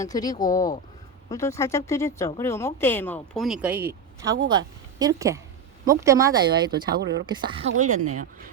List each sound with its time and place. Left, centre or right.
0.0 s a woman's voice: centre
6.9 s speech: right
7.3 s a woman's voice: centre